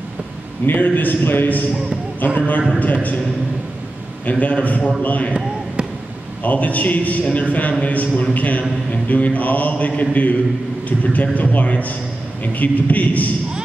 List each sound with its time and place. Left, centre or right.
0.7 s speech: left
4.3 s a man's voice: left
6.4 s a man's voice: left